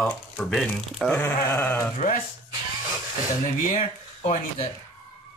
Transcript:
Forbidden. Oh. Dress. Get the Leviair. Oh, I need that.